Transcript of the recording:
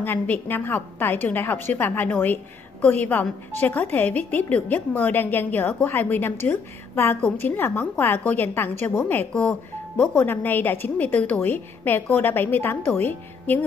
Ngành Việt Nam học tại trường Đại học Sư phạm Hà Nội. Cô hy vọng sẽ có thể viết tiếp được giấc mơ đang dang dở của 20 năm trước và cũng chính là món quà cô dành tặng cho bố mẹ cô. Bố cô năm nay đã 94 tuổi, mẹ cô đã 78 tuổi. Những